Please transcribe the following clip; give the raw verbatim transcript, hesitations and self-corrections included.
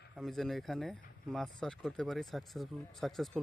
আমি যেন এখানে মাছ চাষ করতে পারি সাকসেসফুল সাকসেসফুল।